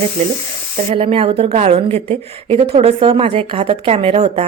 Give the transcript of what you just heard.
घेतलेले, तर ह्याला मी अगोदर गाळून घेते. इथं थोडंसं माझ्या एका हातात कॅमेरा होता.